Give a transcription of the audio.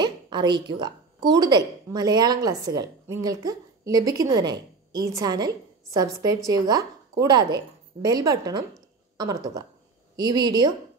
അറിയിക്കുക. കൂടുതൽ മലയാളം ക്ലാസ്സുകൾ നിങ്ങൾക്ക് ലഭിക്കുന്നതിനായി ഈ ചാനൽ സബ്സ്ക്രൈബ് ചെയ്യുക. കൂടാതെ ബെൽ ബട്ടണും അമർത്തുക. ഈ വീഡിയോ